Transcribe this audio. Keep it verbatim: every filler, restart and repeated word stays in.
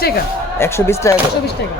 টাকা। একশো বিশ টাকা। একশো বিশ টাকা।